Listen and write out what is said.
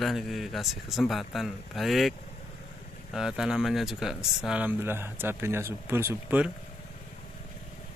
Dikasih kesempatan baik. Tanamannya juga alhamdulillah cabenya subur-subur.